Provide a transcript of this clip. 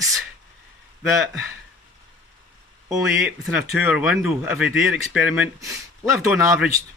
That only ate within a 2-hour window every day experiment lived on average